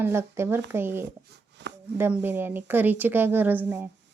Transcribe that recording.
लागते बरं का ही दम बिर्याणी, करीची काय गरज नाही.